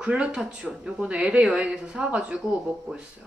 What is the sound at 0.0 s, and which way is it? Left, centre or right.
Speech, centre.